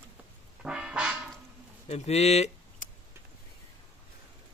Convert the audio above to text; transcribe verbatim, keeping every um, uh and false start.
M P.